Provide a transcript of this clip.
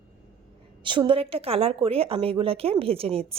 সুন্দর একটা কালার করে আমি এগুলাকে ভেজে নিচ্ছি।